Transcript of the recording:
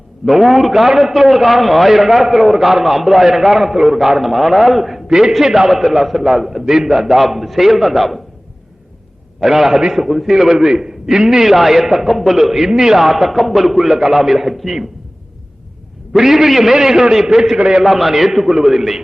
100 காரணத்துல ஒரு காரணம், 1000 காரணத்துல ஒரு காரணம், 50,000 காரணத்துல ஒரு காரணம். ஆனால் பேச்சே தாவத் செயல் தான் தாவத். அதனால ஹதீஸ் குதுசியில வருது, இன்னிலா தகப்பலு குல்ல கலாமில் ஹக்கீம். பெரிய பெரிய மேதைகளுடைய பேச்சுக்களை எல்லாம் நான் ஏற்றுக்கொள்வதில்லை.